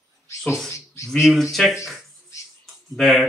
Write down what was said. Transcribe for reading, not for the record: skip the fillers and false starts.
So we will check that.